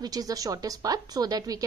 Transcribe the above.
Which is the shortest path, so that we can